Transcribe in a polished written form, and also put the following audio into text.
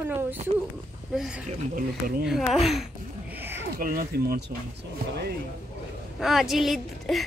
બનાવું છું. કેમ ભલું કરું? અકલ નથી માણસો, શું કરે? હા, હજી.